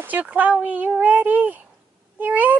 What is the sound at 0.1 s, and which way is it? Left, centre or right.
Speech, right.